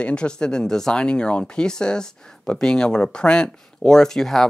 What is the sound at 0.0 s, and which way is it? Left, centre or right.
Speech, left.